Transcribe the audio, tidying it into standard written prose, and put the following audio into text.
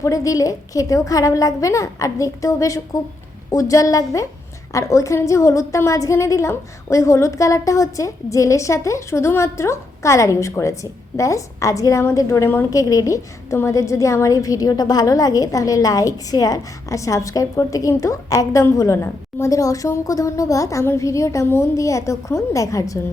উপরে দিলে খেতেও খারাপ লাগবে না, আর দেখতেও বেশ খুব উজ্জ্বল লাগবে। আর ওইখানে যে হলুদটা মাঝখানে দিলাম, ওই হলুদ কালারটা হচ্ছে জেলের সাথে শুধুমাত্র কালার ইউজ করেছি। ব্যাস, আজকের আমাদের Doraemon cake ready. তোমাদের যদি আমার এই ভিডিওটা ভালো লাগে তাহলে লাইক, শেয়ার আর সাবস্ক্রাইব করতে কিন্তু একদম ভুলো না। তোমাদের অসংখ্য ধন্যবাদ আমার ভিডিওটা মন দিয়ে এতক্ষণ দেখার জন্য।